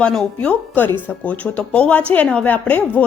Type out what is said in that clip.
ઉપયોગ કરી શકો છો. તો પૌવા છે એને હવે આપણે.